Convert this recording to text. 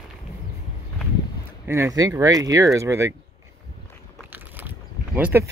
And I think right here is where they... Was the